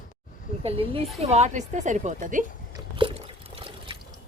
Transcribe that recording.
ఇంకా లిల్లీస్కి వాటర్ ఇస్తే సరిపోతుంది.